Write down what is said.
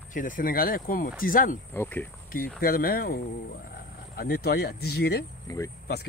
Chez les Sénégalais comme tisane, qui permet à nettoyer, à digérer. Oui. Parce que